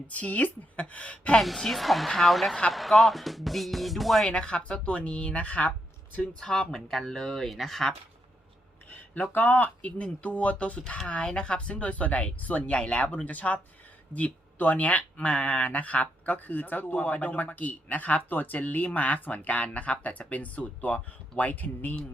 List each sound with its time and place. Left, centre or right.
0.1 s speech: left
1.4 s speech: centre
4.3 s speech: left
6.4 s speech: centre
8.9 s speech: left
9.6 s speech: left
13.2 s speech: left
14.6 s speech: left